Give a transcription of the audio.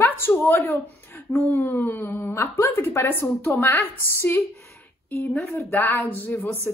Bate o olho numa planta que parece um tomate e, na verdade, você